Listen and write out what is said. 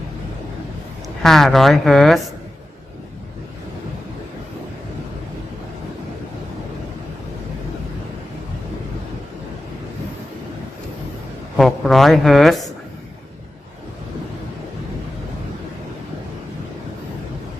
500 เฮิรตซ์ 600 เฮิรตซ์